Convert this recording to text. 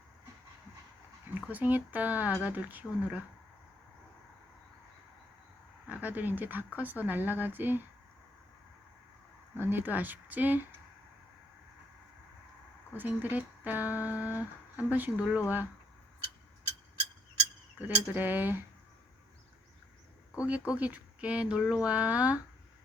고생했다, 아가들 키우느라. 아가들 이제 다 커서 날라가지? 너네도 아쉽지? 고생들 했다. 한 번씩 놀러와. 그래 그래. 고기 고기 줄게. 놀러와.